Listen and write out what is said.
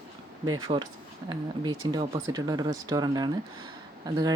ബേഫോർസ് ബീച്ചിന്റെ ഓപ്പോസിറ്റുള്ള ഒരു റെസ്റ്റോറന്റാണ്. അത്.